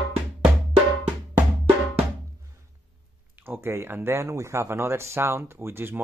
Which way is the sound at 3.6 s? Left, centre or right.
Right.